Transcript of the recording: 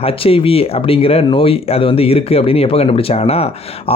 HIV அப்படிங்கிற நோய் அது வந்து இருக்குது அப்படின்னு எப்போ கண்டுபிடிச்சாங்கன்னா